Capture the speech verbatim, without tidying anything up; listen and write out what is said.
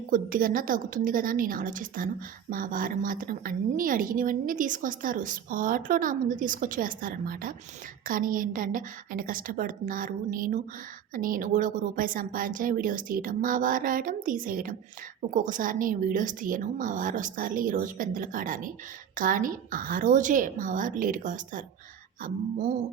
కొద్దిగన్నా తగ్గుతుంది కదా అని నేను ఆలోచిస్తాను. మా వారు మాత్రం అన్నీ అడిగినవన్నీ తీసుకొస్తారు, స్పాట్లో నా ముందు తీసుకొచ్చి వేస్తారనమాట. కానీ ఏంటంటే ఆయన కష్టపడుతున్నారు, నేను నేను కూడా ఒక రూపాయి సంపాదించిన వీడియోస్ తీయటం, మా వారు రాయడం, తీసేయడం. ఒక్కొక్కసారి నేను వీడియోస్ తీయను, మా వారు వస్తారులే ఈరోజు పెందల కాడ అని. కానీ ఆ రోజే మా వారు లేటుగా వస్తారు. అమ్మో!